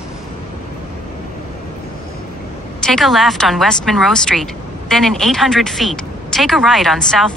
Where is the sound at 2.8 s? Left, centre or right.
Centre.